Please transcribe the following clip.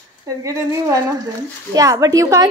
I'll get only one of them. Yeah, but you can't.